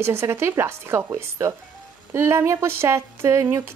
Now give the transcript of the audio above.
C'è un sacchetto di plastica, ho questo. La mia pochette, il mio kit.